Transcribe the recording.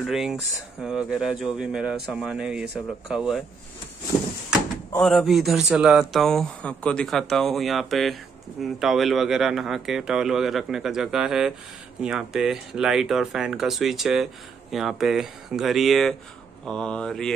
Drinks वगैरह जो भी मेरा सामान है ये सब रखा हुआ है। और अभी इधर चला आता हूँ, आपको दिखाता हूँ। यहाँ पे टॉवेल वगैरह, नहा के टॉवेल वगैरह रखने का जगह है। यहाँ पे लाइट और फैन का स्विच है, यहाँ पे घड़ी है और ये।